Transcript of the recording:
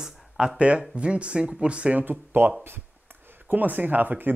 Até 25% top. Como assim, Rafa, que